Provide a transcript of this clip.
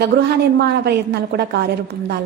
గృహ నిర్మాణ ప్రయత్నాలు కూడా కార్యరూపం.